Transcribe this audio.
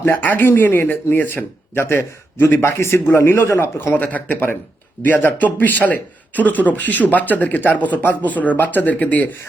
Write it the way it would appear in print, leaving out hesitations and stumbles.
আপনি আগে নিয়ে নিয়েছেন, যাতে যদি বাকি সিটগুলো নিলেও যেন আপনি ক্ষমতায় থাকতে পারেন। 2024 সালে ছোট ছোট শিশু বাচ্চাদেরকে, 4 বছর 5 বছরের বাচ্চাদেরকে দিয়ে